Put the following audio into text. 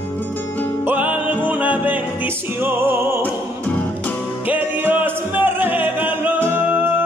O alguna bendición que Dios me regaló.